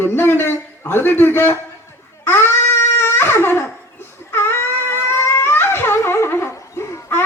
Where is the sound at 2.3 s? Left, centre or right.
Left.